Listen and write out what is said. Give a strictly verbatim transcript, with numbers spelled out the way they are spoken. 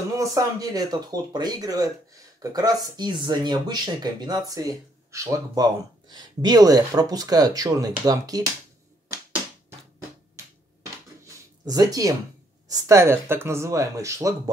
Но на самом деле этот ход проигрывает как раз из-за необычной комбинации шлагбаум. Белые пропускают черных в дамки. Затем ставят так называемый шлагбаум.